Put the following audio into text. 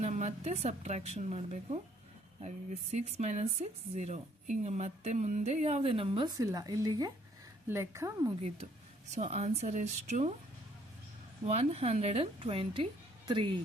ಮತ್ತೆ ಸಬ್ಟ್ರಾಕ್ಷನ್ ಮಾಡಬೇಕು. ಹಾಗಾಗಿ 6 ಮೈನಸ್ 6 0. ಹಿಂಗೆ ಮತ್ತೆ ಮುಂದೆ ಯಾವುದೇ ನಂಬರ್ಸ್ ಇಲ್ಲ. ಇಲ್ಲಿಗೆ ಲೆಕ್ಕ ಮುಗೀತು. ಸೊ ಆನ್ಸರ್ ಎಷ್ಟು? 123.